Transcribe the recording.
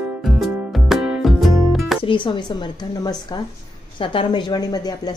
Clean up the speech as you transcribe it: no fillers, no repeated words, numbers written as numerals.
श्री स्वामी समर्थ. नमस्कार. सातारा मेजवानीमध्ये आपल्या.